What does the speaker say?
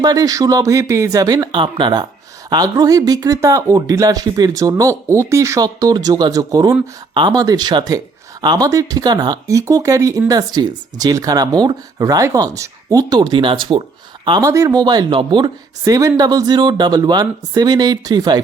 একেবারে সুলভে পেয়ে যাবেন আপনারা। আগ্রহী বিক্রেতা ও ডিলারশিপের জন্য অতি সত্বর যোগাযোগ করুন আমাদের সাথে। আমাদের ঠিকানা eco carry industries, জেলখানা মোড়, রায়গঞ্জ, উত্তর দিনাজপুর। আমাদের মোবাইল নম্বর 700117835।